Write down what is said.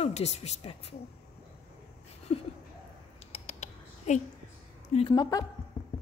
So disrespectful. Hey, you wanna come up, up?